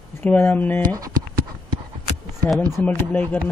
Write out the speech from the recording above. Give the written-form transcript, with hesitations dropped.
इसके बाद हमने 7 से मल्टीप्लाई करना।